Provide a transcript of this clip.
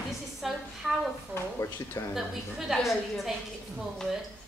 This is so powerful Watch the time. That we could actually take it forward.